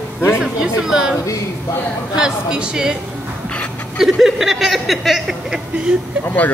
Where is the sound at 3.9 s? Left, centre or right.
Centre.